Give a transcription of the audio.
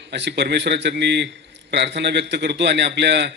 अशी परमेश्वराचरणी प्रार्थना व्यक्त करतो आणि आपल्या.